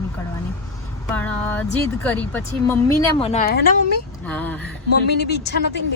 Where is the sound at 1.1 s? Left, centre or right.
Centre; by 3.7 s left.